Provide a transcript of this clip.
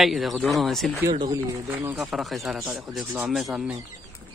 ये देखो दोनों है, सिल्की और डगली है, दोनों का फर्क ऐसा रहता है। देखो देख लो आमने सामने।